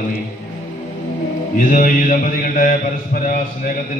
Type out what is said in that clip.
ഇത് ഈ ദമ്പതികളുടെ പരസ്പര സ്നേഹത്തിന്റെ.